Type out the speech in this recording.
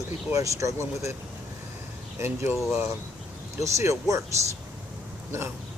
People are struggling with it, and you'll see it works. Now,